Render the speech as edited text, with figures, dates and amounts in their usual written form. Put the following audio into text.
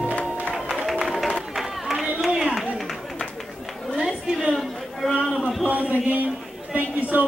Hallelujah. Let's give him a round of applause again. Thank you so